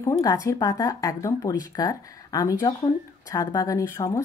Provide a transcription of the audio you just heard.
দেখুন, গাছের পাতা একদম পরিষ্কার। আমি যখন ছাদ বাগানের সমস্ত